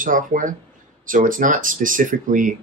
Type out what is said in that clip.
software. So it's not specifically